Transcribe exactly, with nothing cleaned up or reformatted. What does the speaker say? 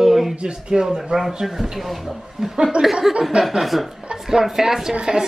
Oh, you just killed it. Brown sugar killed them. It's going faster and faster.